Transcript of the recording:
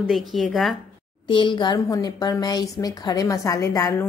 देखिएगा। तेल गर्म होने पर मैं इसमें खड़े मसाले डालूँ।